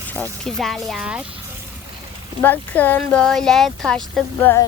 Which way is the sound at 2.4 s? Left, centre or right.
Centre.